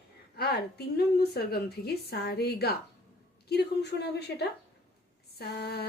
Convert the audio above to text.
আর 3 নম্বর সরগম থেকে সা রে গা কীরকম শোনাবে সেটা? সা।